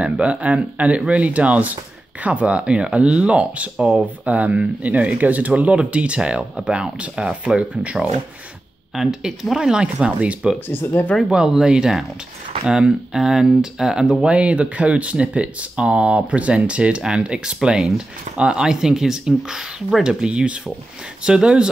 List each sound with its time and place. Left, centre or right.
0.0 s speech: right
8.9 s speech: centre
10.7 s speech: left
11.2 s speech: centre
14.2 s speech: right